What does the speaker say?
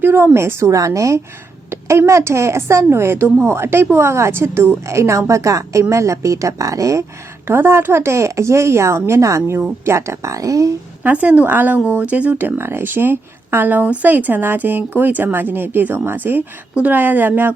ပြုတော့မယ်ဆိုတာနဲ့အိမ်မက်ထဲအဆက်နွယ်သို့မဟုတ်အတိတ်ဘဝကချစ်သူအိမ်အောင်ဘက်ကအိမ်မက်လက်ပေးတတ်ပါတယ်။ဒေါသထွက်တဲ့အရေးအရာမျက်နှာမျိုးပြတတ်ပါတယ်။နားဆင်သူအားလုံးကိုကျေးဇူးတင်ပါတယ်ရှင်။အားလုံးစိတ်ချမ်းသာခြင်းကိုယ်ကျန်းမာခြင်းနဲ့ပြည့်စုံပါစေ။ဘုဒ္ဓရာရများ။